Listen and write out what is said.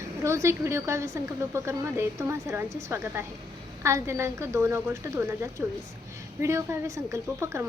रोज एक व्हिडिओ काव्य संकल्प उपक्रममध्ये तुम्हा सर्वांचे स्वागत आहे. आज दिनांक 2 ऑगस्ट 2024. व्हिडिओ काव्य संकल्प उपक्रम.